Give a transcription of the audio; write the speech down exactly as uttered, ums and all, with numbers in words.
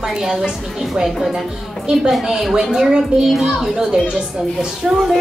Mariel was making kwento na iba na eh. When you're a baby, you know, they're just in the stroller.